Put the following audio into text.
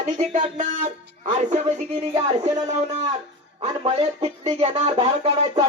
आणि जी काढणार, आरशापाशी गेली की आरशाला लावणार आणि मळ्यात किटली घेणार, धार काढायचा.